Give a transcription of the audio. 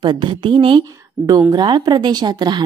पद्धतीने डोंगराळ प्रदेशात.